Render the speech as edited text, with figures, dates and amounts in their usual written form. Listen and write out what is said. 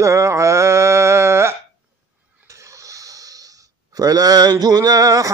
فلا جناح.